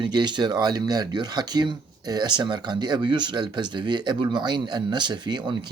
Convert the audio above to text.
Geliştiren alimler diyor. Hakim Es-Semerkandi, Ebu Yusr el-Pezdevi, Ebu'l Mu'in en-Nesefi 12.